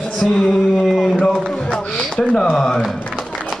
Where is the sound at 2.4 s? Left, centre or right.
Centre.